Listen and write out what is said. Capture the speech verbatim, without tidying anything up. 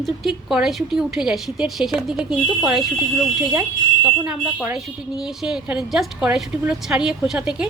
ঠিক কড়াইশুঁটি উঠে যায়, শীতের শেষের দিকে কিন্তু কড়াইশুঁটিগুলো উঠে যায়। তখন আমরা কড়াইশুঁটি নিয়ে এসে এখানে জাস্ট কড়াইশুঁটিগুলো ছাড়িয়ে খোসা থেকে।